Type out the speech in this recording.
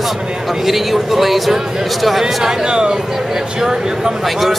I'm hitting you with the laser. You still haven't stopped. I know that you're coming. I go to